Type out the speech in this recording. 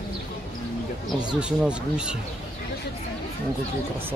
А здесь у нас гуси. О, какие красавцы.